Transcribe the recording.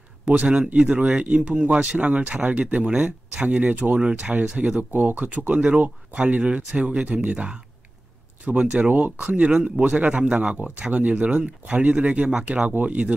모세는 이드로의 인품과 신앙을 잘 알기 때문에 장인의 조언을 잘 새겨듣고 그 조건대로 관리를 세우게 됩니다. 두 번째로 큰 일은 모세가 담당하고 작은 일들은 관리들에게 맡기라고.